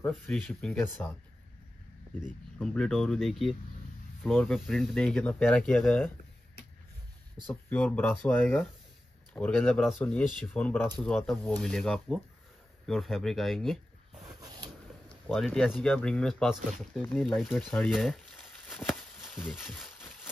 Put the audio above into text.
Free shipping के साथ। ये देखिए कंप्लीट और देखिए फ्लोर पे प्रिंट देखिए कितना प्यारा किया गया है। सब प्योर ब्रासो आएगा, ऑर्गेन्जा ब्रासो नहीं है, शिफॉन ब्रासो जो आता है वो मिलेगा आपको। प्योर फैब्रिक आएंगे। क्वालिटी ऐसी कि आप रिंग में पास कर सकते हो, इतनी लाइट वेट साड़ी है। देखिए।